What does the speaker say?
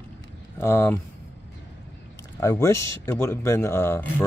I wish it would have been a